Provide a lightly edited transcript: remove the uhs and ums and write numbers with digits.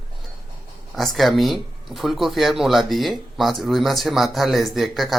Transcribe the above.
আজকে আমি ফুলকপি আর মূলা দিয়ে রুই মাছের মাথা লেজ দিয়ে একটা।